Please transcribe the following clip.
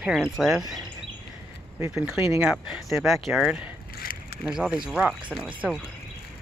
Parents live. We've been cleaning up the backyard, and there's all these rocks, and it was so